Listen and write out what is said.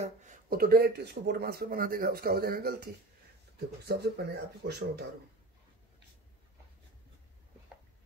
वो तो डायरेक्ट इसको बोडमास पे बना देगा, उसका हो जाएगा गलती। तो देखो सबसे पहले आप क्वेश्चन उतारो।